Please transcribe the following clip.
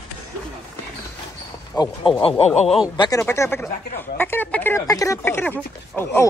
Oh, oh, oh, oh, oh, oh. Back it up, back it up, back it up. Back it up, bro. Back it up, back it up, back it up, back it up. Oh, oh.